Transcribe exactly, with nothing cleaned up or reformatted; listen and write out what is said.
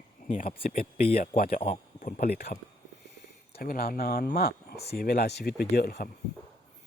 นี่ครับ สิบเอ็ด ปีอะกว่าจะออกผลผลิตครับ ใช้เวลานานมากเสียเวลาชีวิตไปเยอะเลยครับ